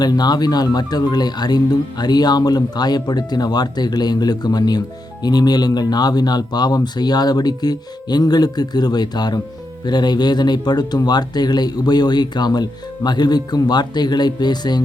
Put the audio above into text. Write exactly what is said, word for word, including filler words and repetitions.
எங்கள் நாவினால் மற்றவர்களை அறிந்தும் அறியாமலும் காயப்படுத்தின வார்த்தைகளை எங்களுக்கு மன்னியும். இனிமேல் எங்கள் நாவினால் பாவம் செய்யாதபடிக்கு எங்களுக்கு கிருபை தாரும். பிறரை வேதனைப்படுத்தும் வார்த்தைகளை உபயோகிக்காமல் மகிழ்விக்கும் வார்த்தைகளை பேச.